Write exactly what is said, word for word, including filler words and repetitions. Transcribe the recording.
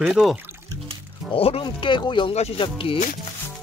그래도 얼음 깨고 연가시 잡기.